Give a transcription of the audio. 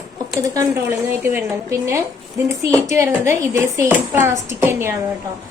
ഒക്കെ ഇത് കൺട്രോളിങ് ആയിട്ട് വരുന്നത്. പിന്നെ ഇതിന്റെ സീറ്റ് വരുന്നത് ഇതേ സെയിം പ്ലാസ്റ്റിക് തന്നെയാണ് കേട്ടോ.